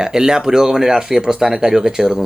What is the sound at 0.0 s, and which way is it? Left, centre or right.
Speech, centre.